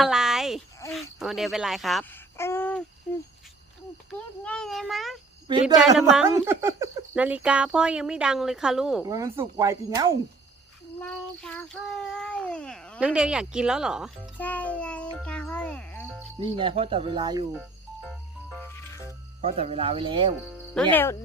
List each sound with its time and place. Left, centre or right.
0.0 s a sound: centre
4.1 s a child's voice: centre
11.0 s a child's voice: centre
16.4 s speech: centre
17.6 s music: centre
19.4 s speech: right
20.9 s speech: centre